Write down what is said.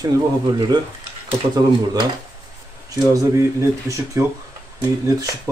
Şimdi bu hoparlörü kapatalım buradan. Cihazda bir led ışık yok. Bir led ışık.